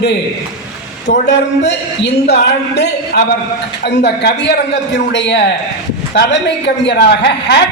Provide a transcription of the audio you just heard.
தொடர்ந்து இந்த ஆண்டு அவர் அந்த கவியரங்கத்தினுடைய தலைமை கவிஞராக.